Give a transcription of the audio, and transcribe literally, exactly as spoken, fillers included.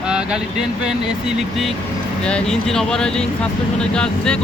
গাড়ির dent paint, A C, electric, engine overhauling, সাসপেনশনের কাজ, যে।